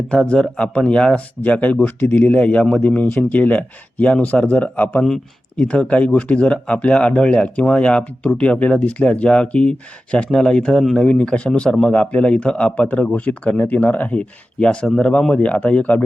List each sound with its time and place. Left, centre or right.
0.1 s speech: centre
1.4 s speech: left
1.8 s speech: left
2.3 s speech: left
2.8 s speech: left